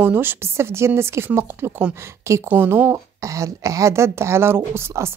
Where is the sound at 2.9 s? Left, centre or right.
Right.